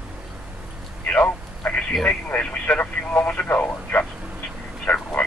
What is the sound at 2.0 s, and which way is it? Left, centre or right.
Speech, left.